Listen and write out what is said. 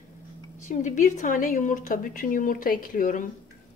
Şimdi bir tane yumurta, bütün yumurta ekliyorum.